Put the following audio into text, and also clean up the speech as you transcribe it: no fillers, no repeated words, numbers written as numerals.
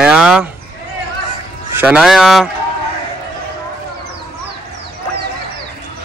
Shanaya.